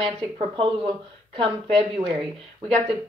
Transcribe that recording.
Romantic proposal come February. We got the